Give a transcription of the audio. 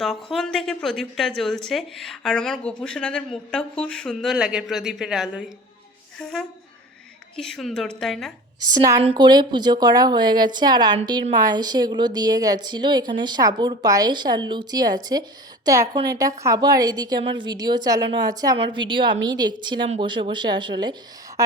তখন থেকে প্রদীপটা জ্বলছে। আর আমার গোপুসোনাদের মুখটাও খুব সুন্দর লাগে প্রদীপের আলোয়। কি সুন্দর, তাই না? স্নান করে পুজো করা হয়ে গেছে, আর আন্টির মা এসে এগুলো দিয়ে গেছিলো। এখানে সাবুর পায়েস আর লুচি আছে, তো এখন এটা খাবো। আর এদিকে আমার ভিডিও চালানো আছে, আমার ভিডিও আমিই দেখছিলাম বসে বসে আসলে। আর